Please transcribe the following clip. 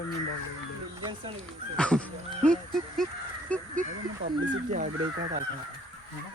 Publicity ആഗ്രഹിക്കാത്ത ആൾക്കാരാണ്.